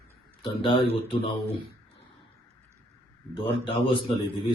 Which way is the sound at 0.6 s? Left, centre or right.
Centre.